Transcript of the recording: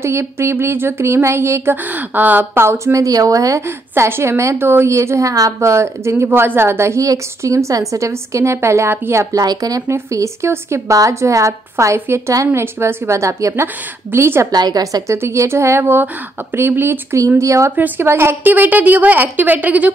तो ये pre bleach जो क्रीम है ये एक पाउच में दिया हुआ है, सैशे में। तो ये जो है आप जिनकी बहुत ज़्यादा ही extreme sensitive skin है, पहले आप ये अप्लाई करें अपने फेस के, उसके बाद जो है आप 5 या 10 मिनट्स के बाद उसके बाद आप ये अपना ब्लीच अप्लाई कर सकते हो। तो ये जो है वो pre bleach cream दिया हुआ। फिर उसके बाद एक्टिवेटर दिया हुआ है। एक्टिवेटर की जो